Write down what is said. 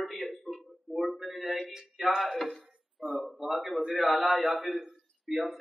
इसको कोर्ट में ले जाएगी क्या? वहाँ के वज़ीर आला या फिर पीएम?